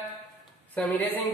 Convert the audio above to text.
So I'm erasing.